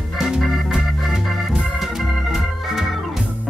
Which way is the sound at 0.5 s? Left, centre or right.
Centre.